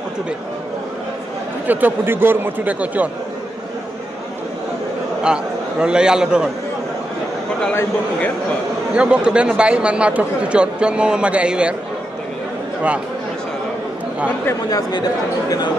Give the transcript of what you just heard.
Ko tuddee ku ca topp di góor, ma tudde ko Coon. Ah, loolu la Yàlla dogal. Kon daal ay mbokk ngeen quoi. Ñoo bokk benn baay, man maa topp ci Coon. Coon moo ma mage ay weer, waaw. Macha Allah. Waaw. Ban témoignage ngay def ci moom gannaaw?